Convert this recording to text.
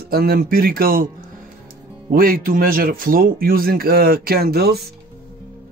An empirical way to measure flow using candles.